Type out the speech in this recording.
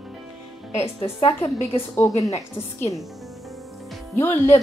It's the second biggest organ next to skin. Your liver.